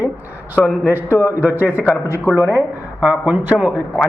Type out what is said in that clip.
So next ఇది వచ్చేసి కనుపు చిక్కుల్లోనే కొంచెం.